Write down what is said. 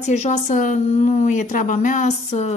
Joasă, nu e treaba mea să